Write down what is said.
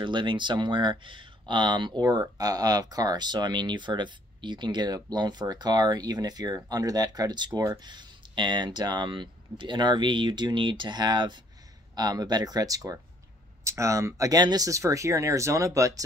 Or living somewhere, or a car. So, I mean, you've heard of, you can get a loan for a car even if you're under that credit score. And an RV, you do need to have a better credit score. Again, this is for here in Arizona, but